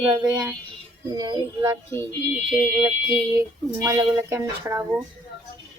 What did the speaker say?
কীভাবে এগুলা কি ময়লাগুলো কেমন ছড়াবো।